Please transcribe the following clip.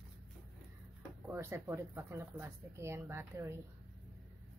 Of course, I put it back in the plastic and battery.